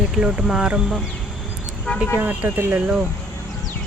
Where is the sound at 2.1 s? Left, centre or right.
Right.